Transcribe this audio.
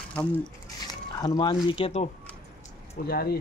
हम हनुमान जी के तो पुजारी।